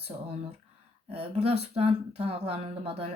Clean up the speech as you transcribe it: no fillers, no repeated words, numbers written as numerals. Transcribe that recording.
Olunur. Burada subdominant tonallıqlarının da modal.